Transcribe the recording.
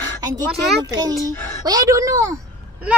What happened? Wait, I don't know.